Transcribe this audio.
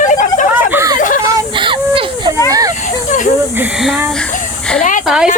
Ulit. Ay,